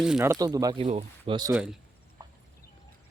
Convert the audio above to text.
નડતો હતું, બાકી તો વસુએલ.